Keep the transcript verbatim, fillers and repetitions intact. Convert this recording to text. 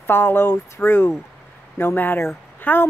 Follow through, no matter how